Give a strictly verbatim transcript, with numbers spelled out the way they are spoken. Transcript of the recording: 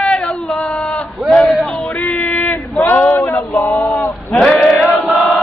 الله منصورين بعون الله. هي الله.